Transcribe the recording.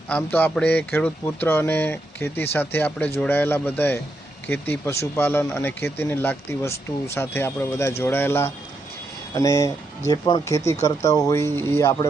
આમ તો આપણે ખેડૂત પુત્ર અને ખેતી સાથે આપણે જોડાયેલા બધાએ, ખેતી, પશુપાલન અને ખેતીને લાગતી વસ્તુ સાથે આપણે બધા જોડાયેલા અને જે પણ ખેતી કરતા હોય એ આપણે.